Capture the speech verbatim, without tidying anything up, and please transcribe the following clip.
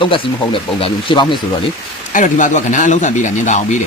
သုံးကတ်စီမဟုတ်တဲ့ပုံစံမျိုးရှစ်ပေါင်းနှစ်ဆိုတော့လေ။အဲ့တော့ဒီမှာသူကဂဏန်းအလုံးဆန်ပေးတာညင်သာအောင်ပေးတယ်။